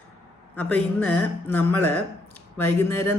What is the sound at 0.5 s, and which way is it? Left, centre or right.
Speech, centre.